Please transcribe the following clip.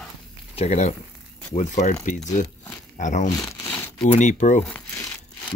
Check it out. Wood-fired pizza at home. Ooni Pro.